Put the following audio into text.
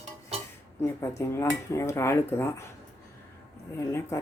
இங்கே பார்த்தீங்களா, ஒரு ஆளுக்கு தான். என்ன.